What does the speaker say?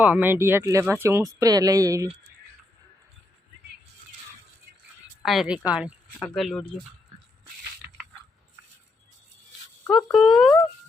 માંડી એટલે પછી હું સ્પ્રે લઈ આવી. આ રી કાળી, આ ગલુડિયો. કુકુ.